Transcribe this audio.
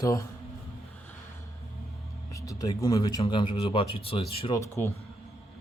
To tutaj gumy wyciągam, żeby zobaczyć, co jest w środku.